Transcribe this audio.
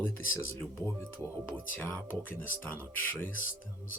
Молитися з любові твого буття, поки не стану чистим.